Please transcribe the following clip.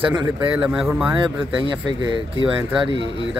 No le pegué de la mejor manera, pero tenía fe que iba a entrar y.